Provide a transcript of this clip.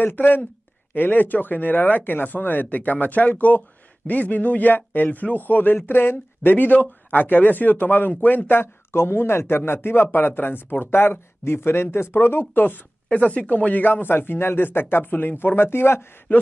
El tren. El hecho generará que en la zona de Tecamachalco disminuya el flujo del tren debido a que había sido tomado en cuenta como una alternativa para transportar diferentes productos. Es así como llegamos al final de esta cápsula informativa.